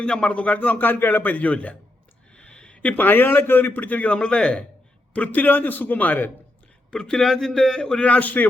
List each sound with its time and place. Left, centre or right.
0.0 s a man's voice: left
2.3 s a sound: left
2.9 s a man's voice: left
4.2 s a man's voice: left
5.1 s a man's voice: left
7.1 s speech: centre
8.0 s a man's voice: left